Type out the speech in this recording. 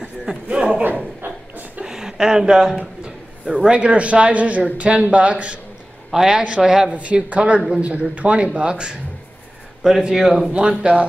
And the regular sizes are 10 bucks. I actually have a few colored ones that are 20 bucks. But if you want